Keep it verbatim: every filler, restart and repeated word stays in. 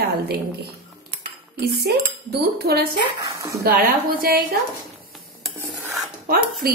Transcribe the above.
डाल देंगे। इससे दूध थोड़ा सा गाढ़ा हो जाएगा और क्रीम।